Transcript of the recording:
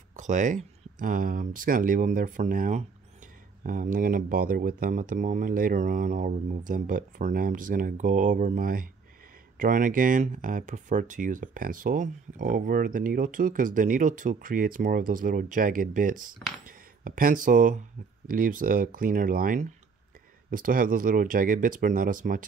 clay. I'm just gonna leave them there for now. I'm not gonna bother with them at the moment. Later on I'll remove them, but for now I'm just gonna go over my drawing again. I prefer to use a pencil over the needle tool because the needle tool creates more of those little jagged bits. A pencil leaves a cleaner line. You'll still have those little jagged bits, but not as much.